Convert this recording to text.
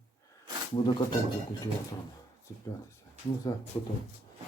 Буде каток за культиватором цеплятися. Ну, це потім.